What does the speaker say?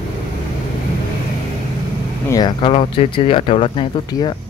Ini ya, kalau ciri-ciri ada ulatnya itu dia.